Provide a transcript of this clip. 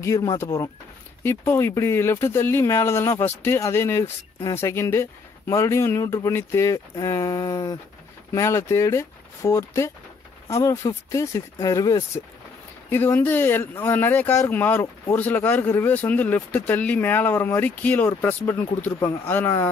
கீர் மாற்ற போகிறோம். இப்போ இப்படி லெஃப்ட்டு தள்ளி மேலே தள்ளினா ஃபஸ்ட்டு, அதே செகண்டு, மறுபடியும் நியூட்ரு பண்ணி மேலே தேர்டு, ஃபோர்த்து, அப்புறம் ஃபிஃப்த்து, சிக்ஸ் ரிவர்ஸு. இது வந்து நிறைய காருக்கு மாறும். ஒரு சில காருக்கு ரிவர்ஸ் வந்து லெஃப்ட்டு தள்ளி மேலே வர மாதிரி கீழே ஒரு ப்ரெஸ் பட்டன் கொடுத்துருப்பாங்க. அதை நான்